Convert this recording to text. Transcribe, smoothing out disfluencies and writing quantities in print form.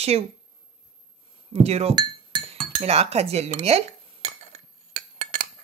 نمشيو نديرو ملعقة ديال ال miel.